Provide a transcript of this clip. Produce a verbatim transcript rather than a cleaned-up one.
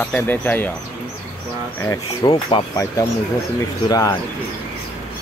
Atendente aí, ó. É show, papai. Tamo junto misturado.